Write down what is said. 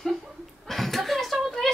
No tienes otra.